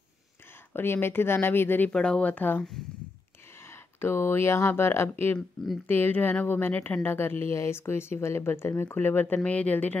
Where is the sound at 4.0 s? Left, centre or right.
Left.